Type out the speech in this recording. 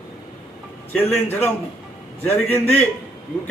చెల్లించడం జరిగింది. ఇంకా.